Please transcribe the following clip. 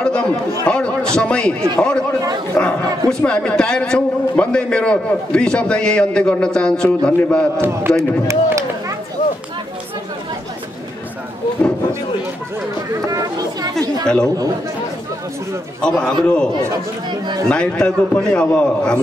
हरदम हर समय हर उसमा हामी तयार छौँ भन्दै मेरो दुई शब्द यही अन्त्य गर्न चाहन्छु। धन्यवाद। जय नेपाल। हेलो, अब हाम्रो नागरिकताको पनि अब हाम्रो।